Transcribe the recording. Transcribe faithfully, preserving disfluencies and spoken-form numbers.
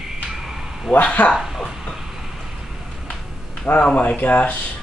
Wow. Oh my gosh.